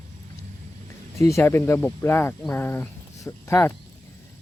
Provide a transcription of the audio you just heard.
ที่ใช้เป็นระบบรากมา ถ้า